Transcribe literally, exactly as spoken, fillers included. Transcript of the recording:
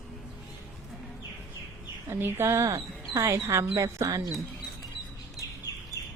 อันนี้ก็ถ่ายทำแบบสั้น